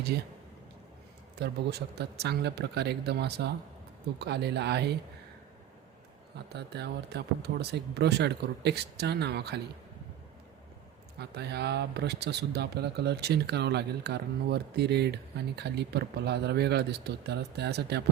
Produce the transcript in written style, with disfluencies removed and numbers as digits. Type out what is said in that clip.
तर बघू शकता, चांगल्या प्रकारे एकदम असा लुक आलेला आहे. आता त्यावरती आपण थोडंसं एक ब्रश ॲड करू टेक्स्टच्या नावाखाली. आता ह्या ब्रशचा सुद्धा आपल्याला कलर चेंज करावा लागेल, कारण वरती रेड आणि खाली पर्पल हा जरा वेगळा दिसतो. त्यासाठी आपण.